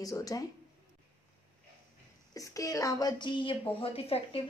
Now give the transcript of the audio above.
हो जाएं। इसके अलावा जी ये बहुत इफ़ेक्टिव।